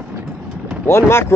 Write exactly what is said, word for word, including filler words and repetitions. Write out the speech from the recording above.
One mackerel.